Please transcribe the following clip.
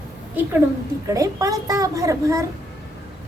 इकडून तिकडे पळता भरभर.